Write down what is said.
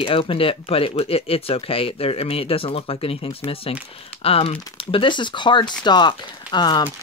Opened it, but it's okay. There, I mean, it doesn't look like anything's missing. But this is cardstock.